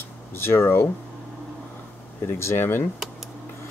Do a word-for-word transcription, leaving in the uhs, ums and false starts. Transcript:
Zero. Hit examine.